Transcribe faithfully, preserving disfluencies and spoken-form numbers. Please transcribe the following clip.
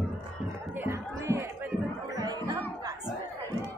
Ia, re·baenba.